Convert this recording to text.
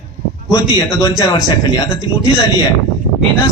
होती आता 2-4 वर्षाखाली, आता ती मोठी झाली आहे. तिनं.